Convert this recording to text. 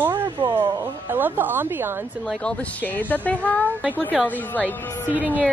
Adorable. I love the ambiance and like all the shade that they have. Like look at all these like seating areas.